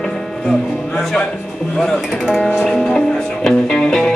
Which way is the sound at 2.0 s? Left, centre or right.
Centre.